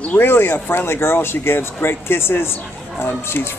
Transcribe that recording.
Really a friendly girl. She gives great kisses. She's